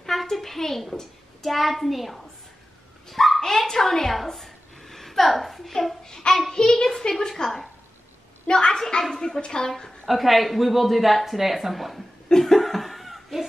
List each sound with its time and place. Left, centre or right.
0.0 s a sound: centre
1.4 s speech: centre
3.1 s dog: centre
3.3 s a sound: centre
6.0 s child singing: centre
6.8 s a woman's voice: centre
8.5 s a woman's voice: left
9.7 s a woman's voice: centre
10.0 s speech: centre
12.3 s cough: centre
12.5 s laughter: centre